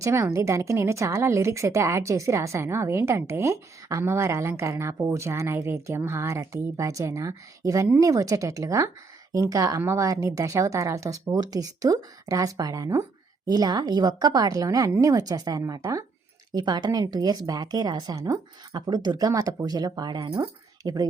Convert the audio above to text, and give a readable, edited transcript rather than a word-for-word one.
కొంచెమే ఉంది. దానికి నేను చాలా లిరిక్స్ అయితే యాడ్ చేసి రాశాను. అవేంటంటే అమ్మవారి అలంకరణ, పూజ, నైవేద్యం, హారతి, భజన ఇవన్నీ వచ్చేటట్లుగా ఇంకా అమ్మవారిని దశావతారాలతో స్ఫూర్తిస్తూ రాసి పాడాను. ఇలా ఈ ఒక్క పాటలోనే అన్నీ వచ్చేస్తాయన్నమాట. ఈ పాట నేను 2 ఇయర్స్ బ్యాకే రాశాను. అప్పుడు దుర్గామాత పూజలో పాడాను. ఇప్పుడు.